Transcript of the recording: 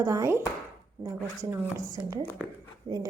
അതായി ഇതാ കുറച്ച് നോട്ട്സ് ഉണ്ട് ഇതിന്റെ.